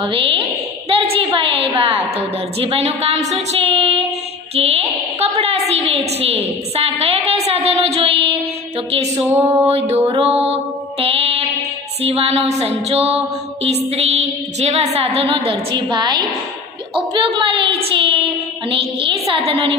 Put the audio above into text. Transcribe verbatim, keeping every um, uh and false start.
હવે દરજીભાઈ આવ્યા, તો દરજીભાઈનું કામ શું છે કે કપડાં સીવે છે. સા કયા કયા સાધનો જોઈએ? તો કે સોય, દોરો, ટેપ, સીવાનો સંચો, ઇસ્ત્રી જેવા સાધનો દરજીભાઈ ઉપયોગમાં લે છે અને એ સાધનોની.